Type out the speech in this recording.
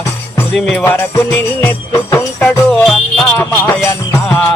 కుదిమి వరకు నిన్నెత్తుకుంటాడు అన్నా మాయన్న.